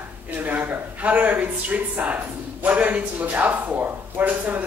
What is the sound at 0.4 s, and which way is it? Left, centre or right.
Speech, right.